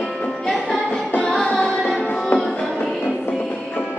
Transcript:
Yesu ajya kuza mu isi.